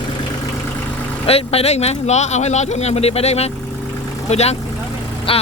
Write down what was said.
เอ้ยไปได้อีกไหมล้อเอาให้ล้อชนกันพอดีไปได้อีกไหม สุดยัง